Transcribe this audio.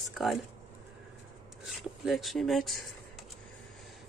Card. Snorlax VMAX.